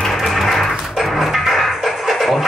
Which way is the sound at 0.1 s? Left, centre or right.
Centre.